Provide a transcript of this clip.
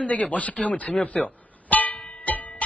세련되게 멋있게 하면 재미없어요.